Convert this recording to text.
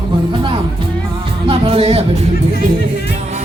เหมือนกับน้ำทะเลอะ เป๋นคลื่นเป๋นคลื่น